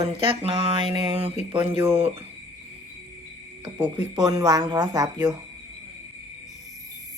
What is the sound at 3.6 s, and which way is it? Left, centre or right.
Speech, centre.